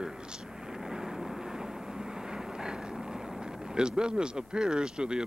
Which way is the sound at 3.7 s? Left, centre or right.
Right.